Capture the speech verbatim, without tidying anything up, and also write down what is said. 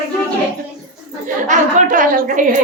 Photo आला काय?